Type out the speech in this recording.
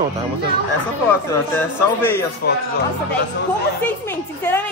Não, tava mostrando essa foto, eu até salvei as fotos, ó. Nossa, velho, como vocês mentem, sinceramente.